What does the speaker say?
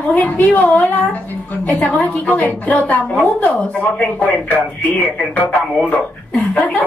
Estamos en vivo, hola. Estamos aquí con el Trotamundos. ¿Cómo se encuentran? Sí, es el Trotamundos. Así.